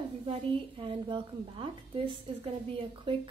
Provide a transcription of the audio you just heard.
Everybody, and welcome back. This is going to be a quick